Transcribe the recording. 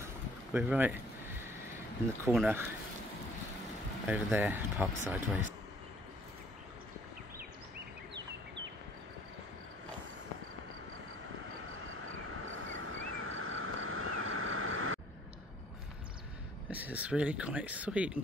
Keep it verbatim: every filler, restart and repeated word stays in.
We're right in the corner over there, parked sideways. This is really quite sweet.